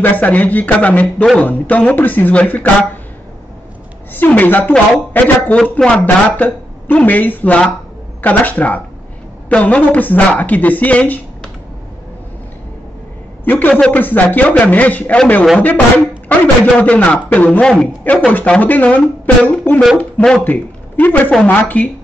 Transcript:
Aniversariante de casamento do ano. Então não preciso verificar se o mês atual é de acordo com a data do mês lá cadastrado. Então não vou precisar aqui desse end. E o que eu vou precisar aqui, obviamente, é o meu order by. Ao invés de ordenar pelo nome, eu vou estar ordenando pelo o meu month. E vou informar aqui.